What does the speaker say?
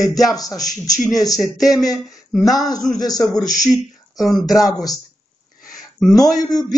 Pedeapsa și cine se teme n-a ajuns desăvârșit în dragoste. Noi îl iubim.